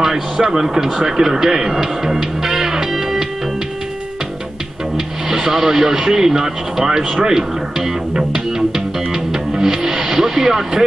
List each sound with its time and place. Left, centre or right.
0.0 s speech: centre
4.9 s speech: centre
7.1 s a man's voice: right
8.1 s music: right